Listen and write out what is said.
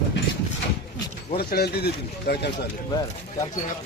गोरसड्याला ते देतील 450 आले. 400.